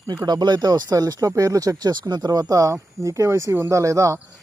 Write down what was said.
మీకు డబ్బులు అయితే వస్తాయి. లిస్టులో పేర్లు చెక్ చేసుకున్న తర్వాత ఈకేవైసీ ఉందా లేదా.